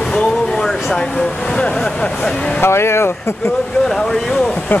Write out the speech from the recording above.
Volvo motorcycle. How are you? Good, good. How are you?